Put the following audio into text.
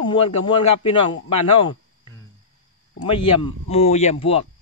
ม่วนกับม่วนครับพี่น้องบ้านเฮา ผมมาเยี่ยมหมู่เยี่ยมพวก